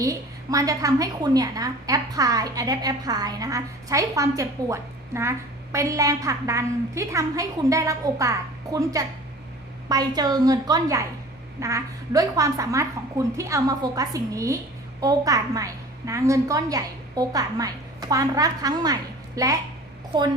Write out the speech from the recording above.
มันจะทำให้คุณเนี่ยนะ apply adapt apply นะคะใช้ความเจ็บปวดนะเป็นแรงผลักดันที่ทำให้คุณได้รับโอกาส คุณจะ ไปเจอเงินก้อนใหญ่นะคะด้วยความสามารถของคุณที่เอามาโฟกัสสิ่งนี้ โอกาสใหม่นะเงินก้อนใหญ่ โอกาสใหม่ ความรักครั้งใหม่ และคน